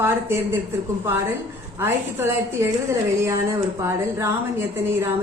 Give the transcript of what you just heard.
பாட தேர்ந்தெடுத்திருக்கும் பாடல் 1970 வெளியான ஒரு பாடல், ராமன் எத்தனை ராமன்.